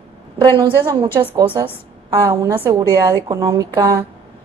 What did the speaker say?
Renuncias a muchas cosas, a una seguridad económica.